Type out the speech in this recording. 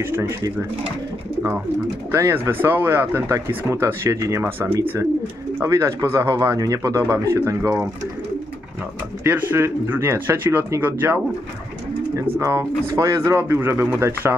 Szczęśliwy. No, ten jest wesoły, a ten taki smutas siedzi, nie ma samicy. No widać po zachowaniu, nie podoba mi się ten gołąb. No, pierwszy, nie, trzeci lotnik oddziału, więc no swoje zrobił, żeby mu dać szansę.